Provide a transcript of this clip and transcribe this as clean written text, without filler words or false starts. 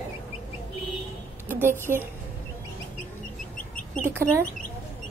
देखिए दिख रहा है।